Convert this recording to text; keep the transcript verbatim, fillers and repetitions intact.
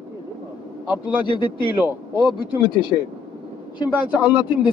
Abdullah Cevdet değil o. O bütün bütün şey. Şimdi ben size anlatayım da.